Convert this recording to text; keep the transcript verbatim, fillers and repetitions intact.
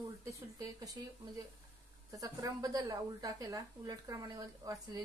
उलटे सुलटे कशी, म्हणजे त्याचा क्रम बदलला, उलटा केला, उलट क्रमाने वाचलेली.